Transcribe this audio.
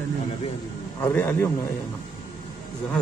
على الرئة اليمنى. على الرئة اليمنى، اي نعم. إذا.